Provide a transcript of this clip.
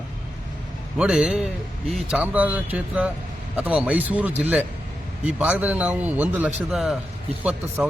ನೋಡಿ, ಈ ಚಾಮರಾಜ ಕ್ಷೇತ್ರ ಅಥವಾ ಮೈಸೂರು ಜಿಲ್ಲೆ ಈ ಭಾಗದಲ್ಲಿ ನಾವು 1,20,000.